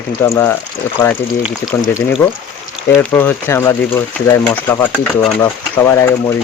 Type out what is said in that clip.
কিন্তু আমরা কড়াইতে দিয়ে কিছুক্ষণ ভেজে নিব। এরপর হচ্ছে আমরা দিব হচ্ছে যাই মশলাপাতি। তো আমরা সবার আগে মরিচ।